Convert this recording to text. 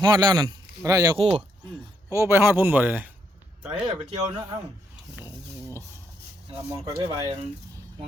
ฮอดแล้วนั่นพระยาคู่ โอ้ไปฮอดพุ่นบ่เลย ใจไปเที่ยวเนาะเอ้า เรามองไปไปมอง